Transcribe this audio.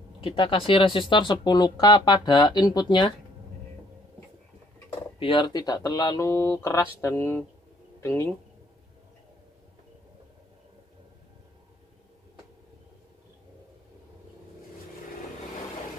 Kita kasih resistor 10K pada inputnya biar tidak terlalu keras dan denging.